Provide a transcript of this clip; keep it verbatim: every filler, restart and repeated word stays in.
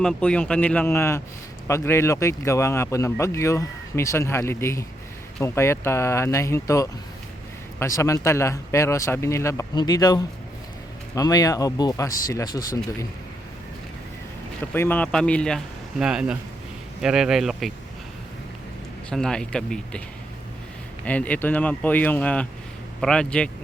Naman po yung kanilang ah, pag-relocate, gawa nga po ng bagyo, minsan holiday. Kung kaya't ah, nahinto pansamantala, pero sabi nila bak hindi daw, mamaya o bukas sila susunduin. Ito po yung mga pamilya na ano, i-relocate sa Naic, Cavite. And ito naman po yung ah, project.